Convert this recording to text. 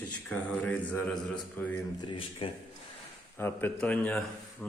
Горить, зараз розповім трішки. А питання.